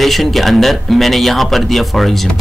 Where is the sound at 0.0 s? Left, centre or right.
Centre.